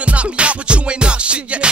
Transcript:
Knock me out, but you ain't knock shit yet.